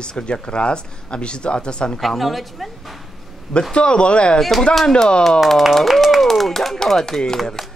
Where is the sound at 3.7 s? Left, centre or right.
Left.